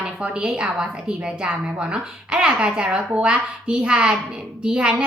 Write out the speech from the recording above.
နေ48 hours အထိပဲကြာမယ်ပေါ့နော်အဲ့ဒါကကြတော့ကိုကဒီဟာနဲ့။